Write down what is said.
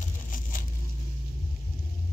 (no speech)